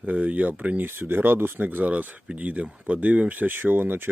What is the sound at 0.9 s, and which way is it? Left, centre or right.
Speech, right.